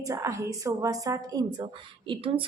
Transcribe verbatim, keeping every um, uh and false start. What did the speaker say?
आहे सव्वा सात इंच. इथून.